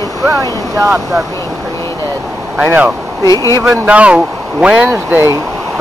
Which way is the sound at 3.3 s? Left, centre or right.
Left.